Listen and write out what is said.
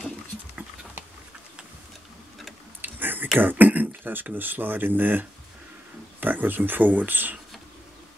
There we go. That's going to slide in there backwards and forwards.